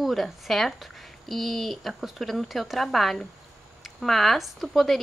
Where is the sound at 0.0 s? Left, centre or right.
Centre.